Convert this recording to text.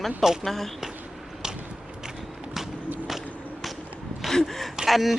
มันตกนะคะ อัน